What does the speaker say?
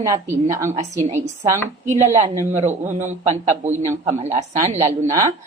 Natin na ang asin ay isang kilala na numero unong pantaboy ng kamalasan, lalo na